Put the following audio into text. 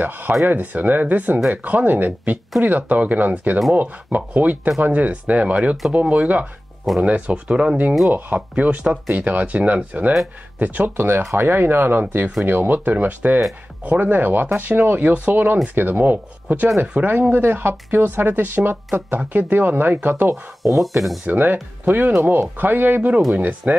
早いですよね。ですんで、かなりね、びっくりだったわけなんですけども、まあ、こういった感じでですね、マリオットボンボイがこのね、ソフトランディングを発表したっていた形になるんですよね。で、ちょっとね、早いなぁなんていうふうに思っておりまして、これね、私の予想なんですけども、こちらね、フライングで発表されてしまっただけではないかと思ってるんですよね。というのも、海外ブログにですね、